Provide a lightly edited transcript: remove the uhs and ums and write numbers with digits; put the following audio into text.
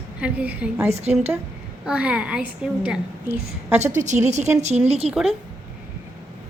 আর কিছু খাইনি। আইসক্রিমটা? ও হ্যাঁ, আইসক্রিমটা প্লিজ। আচ্ছা, তুই চিলি চিকেন চিনলি কি করে?